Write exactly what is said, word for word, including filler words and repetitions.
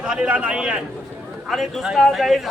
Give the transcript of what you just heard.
झालेला नाही आहे आणि दुष्काळ जाहीर.